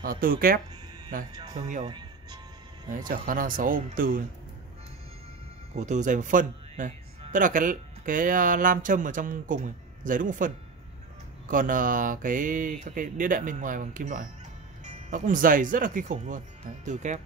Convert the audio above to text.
Từ kép. Đây, thương hiệu này. Đấy, trở kháng là 6 ohm từ này. Của từ dày một phân này. Tức là cái lam châm ở trong cùng này, dày đúng một phân. Còn các cái đĩa đệm bên ngoài bằng kim loại nó cũng dày rất là kinh khủng luôn. Đấy, từ kép.